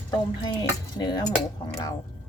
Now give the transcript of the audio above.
ต้มให้เนื้อหมูของเรา